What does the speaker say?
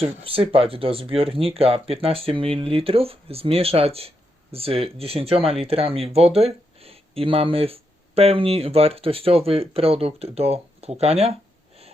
Wsypać do zbiornika 15 ml, zmieszać z 10 litrami wody i mamy w pełni wartościowy produkt do płukania.